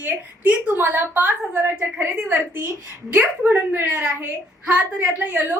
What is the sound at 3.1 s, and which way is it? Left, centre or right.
A woman's voice, right.